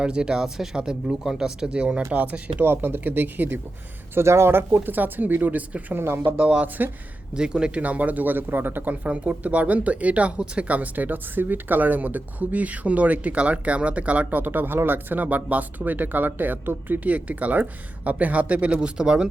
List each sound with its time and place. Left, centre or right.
0.0 s speech: centre
2.6 s speech: right
4.1 s speech: right
6.0 s speech: right
6.4 s speech: right
7.8 s speech: right
9.0 s speech: right